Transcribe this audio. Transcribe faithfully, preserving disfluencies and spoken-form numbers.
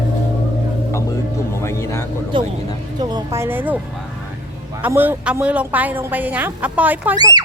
เอามือจุ่มลงไปอย่างนี้นะ กดลง จุ่ม ไปอย่างนี้นะ จุ่มลงไปเลยลูก วางไว้วาง เอามือเอามือลงไปลงไปในน้ำเอาปล่อยปล่อยปล่อย